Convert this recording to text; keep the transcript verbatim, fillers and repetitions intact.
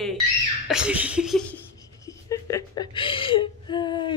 Ai.